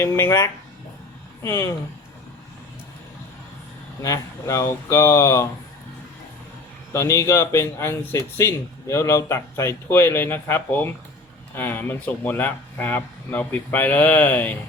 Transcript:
แมงลัก นะเราก็ ตอนนี้ก็เป็นอันเสร็จสิ้น เดี๋ยวเราตักใส่ถ้วยเลยนะครับผม มันสุกหมดแล้วครับ เราปิดไปเลย